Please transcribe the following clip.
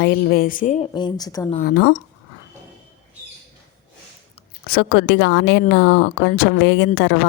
Oil వేసి వేయించుతున్నాను. So కొద్దిగా onion కొంచెం వేగిన తర్వాత.